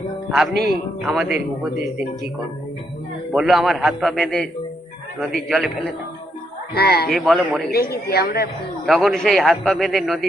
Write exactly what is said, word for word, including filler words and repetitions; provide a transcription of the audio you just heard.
আপনি আমাদের উপদেশ দিন, কি করব? বললো, আমার হাত পা বেঁধে নদীর জলে ফেলে দাও। হ্যাঁ, যে বলে মরে গেছে। দেখেছি আমরা। তখন সেই হাত পা বেঁধে নদী।